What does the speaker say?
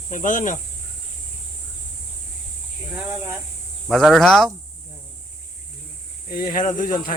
বাজার না। বাজার উঠাও। এই হেরা দুজন থাকে।